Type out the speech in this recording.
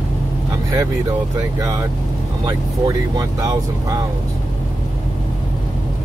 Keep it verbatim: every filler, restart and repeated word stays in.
I'm heavy though, thank God. I'm like forty-one thousand pounds.